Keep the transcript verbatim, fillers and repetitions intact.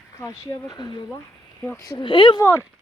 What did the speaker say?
Karşıya bakın yola. Yok sıkıntı. Ev var.